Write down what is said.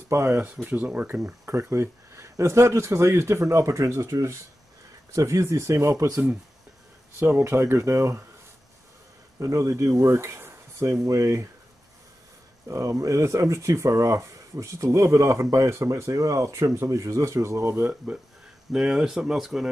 Bias, which isn't working correctly. And it's not just because I use different output transistors, because I've used these same outputs in several Tigers now. I know they do work the same way. And I'm just too far off. It was just a little bit off in bias, I might say, well, I'll trim some of these resistors a little bit, but nah, there's something else going on.